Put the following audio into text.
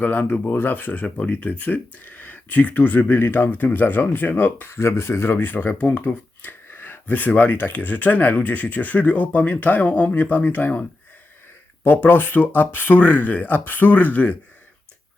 Legolandu było zawsze, że politycy, ci, którzy byli tam w tym zarządzie, no, żeby sobie zrobić trochę punktów, wysyłali takie życzenia, ludzie się cieszyli, o, pamiętają o mnie, pamiętają. Po prostu absurdy, absurdy.